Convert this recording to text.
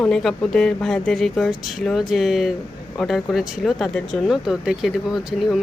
অনেক আপুদের ভাইয়াদের রিকোয়েস্ট ছিল যে অর্ডার করেছিল তাদের জন্য, তো দেখিয়ে দেবো হচ্ছে নিউ।